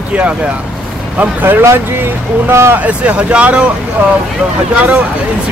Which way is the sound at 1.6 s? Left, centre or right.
Right.